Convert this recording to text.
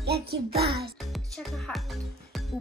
Lucky bus. Check her heart.